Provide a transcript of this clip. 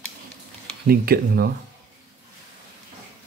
Linh kiện của nó.